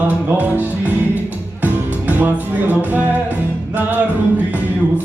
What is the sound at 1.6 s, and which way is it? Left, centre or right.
Music, right.